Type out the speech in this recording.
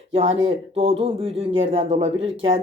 Yani doğduğun büyüdüğün yerden de olabilir. Kendi